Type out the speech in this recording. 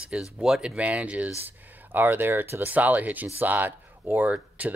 Is what advantages are there to the solid hitching slot or to